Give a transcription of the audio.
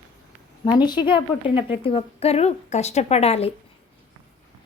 మనిషిగా పుట్టిన ప్రతి ఒక్కరూ కష్టపడాలి.